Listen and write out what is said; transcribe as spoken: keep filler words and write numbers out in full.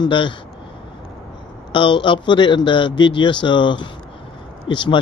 The I'll, I'll put it in the video so it's much.